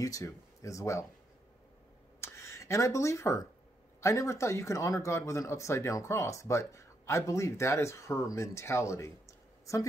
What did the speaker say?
YouTube as well. And I believe her. I never thought you could honor God with an upside down cross, but I believe that is her mentality. Some